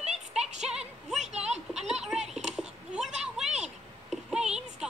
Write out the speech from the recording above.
Inspection! Wait, Mom, I'm not ready. What about Wayne? Wayne's got